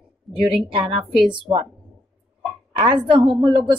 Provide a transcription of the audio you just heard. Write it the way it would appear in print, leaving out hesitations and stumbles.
during anaphase 1. As the homologous